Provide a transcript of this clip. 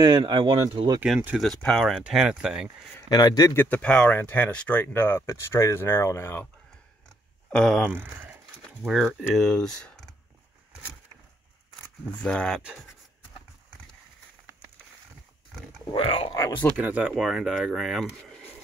Then I wanted to look into this power antenna thing, and I did get the power antenna straightened up. It's straight as an arrow now. Where is that? Well, I was looking at that wiring diagram.